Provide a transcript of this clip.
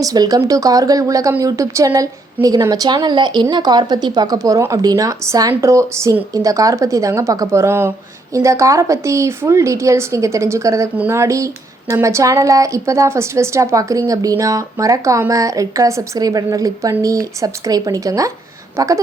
Welcome to கார்கள் உலகம் YouTube channel. இன்றைக்கி நம்ம சேனலில் என்ன கார் பற்றி பார்க்க போகிறோம் அப்படின்னா சாண்ட்ரோ சிங் இந்த கார் பற்றி தாங்க பார்க்க போகிறோம். இந்த காரை பற்றி ஃபுல் டீட்டெயில்ஸ் நீங்கள் தெரிஞ்சுக்கிறதுக்கு முன்னாடி நம்ம சேனலை இப்போ தான் ஃபஸ்ட்டாக பார்க்குறீங்க அப்படின்னா மறக்காமல் red colour subscribe பட்டனை கிளிக் பண்ணி சப்ஸ்கிரைப் பண்ணிக்கோங்க. பக்கத்தில்.